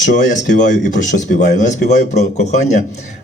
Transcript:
Що я співаю і про що співаю? Ну, я співаю про кохання.